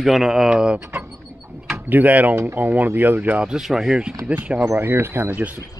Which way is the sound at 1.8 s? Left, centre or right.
Right.